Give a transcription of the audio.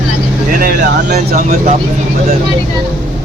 ಏನೇ ಹೇಳಿ, online song stop ಮಜಾ ಇರುತ್ತೆ.